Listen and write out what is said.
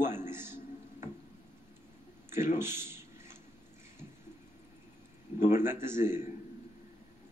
Iguales que los gobernantes de